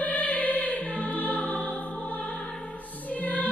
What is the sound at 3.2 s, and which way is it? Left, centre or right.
Music, left.